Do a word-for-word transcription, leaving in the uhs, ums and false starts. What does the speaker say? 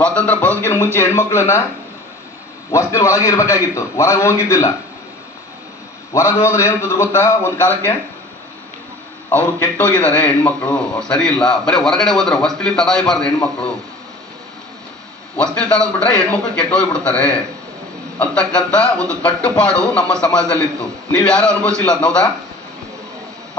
ಸ್ವಾತಂತ್ರ್ಯ ಬರೋದಕ್ಕಿಂತ ಮುಂಚೆ ಹೆಣ್ಮಕ್ಳನ್ನ ವಸ್ತಿಲ್ ಒಳಗೆ ಇರ್ಬೇಕಾಗಿತ್ತು, ಹೊರಗೆ ಹೋಗಿದ್ದಿಲ್ಲ. ಹೊರಗೆ ಹೋದ್ರೆ ಏನಂತಂದ್ರು ಗೊತ್ತಾ, ಒಂದ್ ಕಾಲಕ್ಕೆ ಅವ್ರು ಕೆಟ್ಟೋಗಿದ್ದಾರೆ ಹೆಣ್ಮಕ್ಳು, ಅವ್ರು ಸರಿ ಇಲ್ಲ, ಬರೀ ಹೊರಗಡೆ ಹೋದ್ರೆ ವಸ್ತಿಲಿ ತಡ ಇರಬಾರ್ದು ಹೆಣ್ಮಕ್ಳು, ವಸ್ತಿಲಿ ತಡದ್ ಬಿಟ್ರೆ ಹೆಣ್ಮಕ್ಳು ಕೆಟ್ಟೋಗ್ಬಿಡ್ತಾರೆ ಅಂತಕ್ಕಂತ ಒಂದು ಕಟ್ಟುಪಾಡು ನಮ್ಮ ಸಮಾಜದಲ್ಲಿತ್ತು. ನೀವ್ ಯಾರು ಅನುಭವಿಸಿಲ್ಲ ಅದ್ನ, ಹೌದಾ?